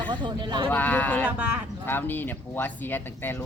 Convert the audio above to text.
ขอโทษหลายๆ เพราะว่า อยู่คนละบ้าน คราวนี้เนี่ยผัวเสียตั้งแต่